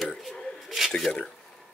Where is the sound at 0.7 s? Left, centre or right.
Centre.